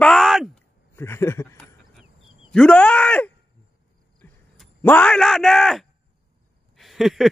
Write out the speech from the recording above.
ปาน อยู่ไหน มาให้ลาดแน่